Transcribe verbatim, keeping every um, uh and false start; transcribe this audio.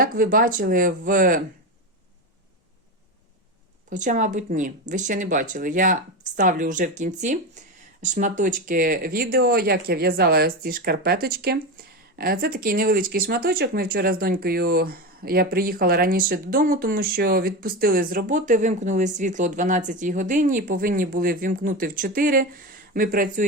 Як ви бачили в... Хоча, мабуть, ні, ви ще не бачили. Я вставлю вже в кінці шматочки відео, як я в'язала ось ці шкарпеточки. Це такий невеличкий шматочок. Ми вчора з донькою, я приїхала раніше додому, тому що відпустили з роботи, вимкнули світло о дванадцятій годині і повинні були ввімкнути в чотири. Ми працюємо.